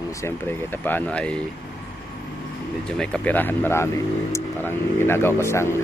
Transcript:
Siyempre, kahit paano ay medyo may kapirahan marami. Parang ginagawa ko siyang